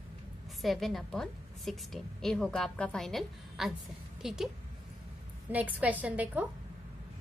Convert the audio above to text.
7/16, ये होगा आपका फाइनल आंसर। ठीक है, नेक्स्ट क्वेश्चन देखो।